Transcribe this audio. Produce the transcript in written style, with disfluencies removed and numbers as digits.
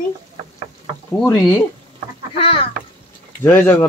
ପୁରୀ? ହଁ। ଜୟ ଜଗନ୍ନାଥ।